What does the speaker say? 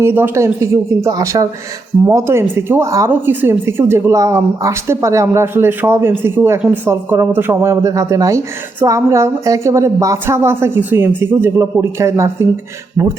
এই 10টা এমসিকিউ কিন্তু আসার মতো এমসিকিউ। আরও কিছু এমসিকিউ যেগুলো আসতে পারে, আমরা আসলে সব এমসিকিউ এখন সলভ করার মতো সময় আমাদের হাতে নাই। সো আমরা একেবারে বাছা বাছা কিছু এমসিকিউ যেগুলো পরীক্ষায় নার্সিং ভর্তি।